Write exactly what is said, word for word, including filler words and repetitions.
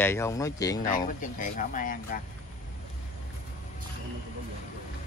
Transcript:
Về không nói chuyện nào. Bánh chưng thiện hả, mai ăn ta.